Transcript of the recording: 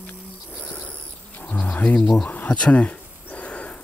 아, 여기 뭐 하천에.